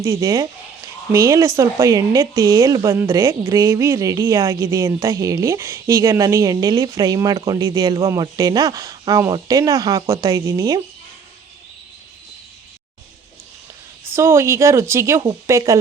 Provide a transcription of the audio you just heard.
ಬೆಂದಿದೆ. ಮೇಲೆ ಸ್ವಲ್ಪ ಎಣ್ಣೆ ತೇಲ್ ಬಂದರೆ ಗ್ರೇವಿ ರೆಡಿಯಾಗಿದೆ ಅಂತ ಹೇಳಿ. ಈಗ ನಾನು ಎಣ್ಣೆಲಿ ಫ್ರೈ ಮಾಡ್ಕೊಂಡಿದ್ದೆ ಅಲ್ವಾ ಮೊಟ್ಟೆನ, ಆ ಮೊಟ್ಟೆನ ಹಾಕೋತಾ ಇದ್ದೀನಿ. ಸೊ ಈಗ ರುಚಿಗೆ ಉಪ್ಪೆ.